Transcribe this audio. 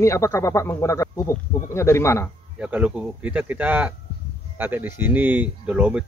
Ini apakah Bapak menggunakan pupuk? Pupuknya dari mana? Ya kalau pupuk kita pakai di sini dolomit.